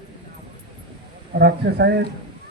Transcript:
Rakshe Saheb.